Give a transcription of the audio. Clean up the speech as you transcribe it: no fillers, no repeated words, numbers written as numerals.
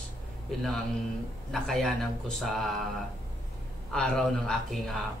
Yun lang ang nakayanan ko sa araw ng aking